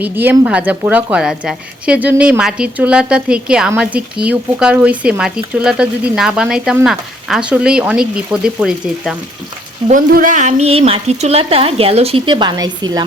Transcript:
Medium ভাজা পোড়া করা যায়। সেজন্য এই মাটির চুলাটা থেকে আমার যে কী উপকার হয়েছে, মাটির চুলাটা যদি না বানাইতাম না, আসলেই অনেক বিপদে পড়ে যেতাম। বন্ধুরা, আমি এই মাটির চুলাটা গেল শীতে বানাইছিলাম।